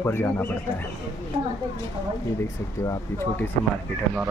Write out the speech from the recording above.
ऊपर जाना पड़ता है। ये देख सकते हो आप, ये छोटी सी मार्केट है।